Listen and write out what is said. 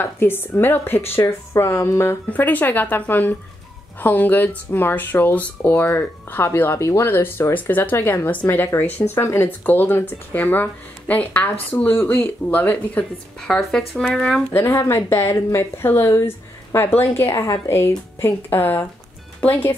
Got this middle picture from, I'm pretty sure I got that from HomeGoods, Marshalls, or Hobby Lobby, one of those stores, because that's where I get most of my decorations from, and it's gold and it's a camera, and I absolutely love it because it's perfect for my room. Then I have my bed, my pillows, my blanket. I have a pink blanket.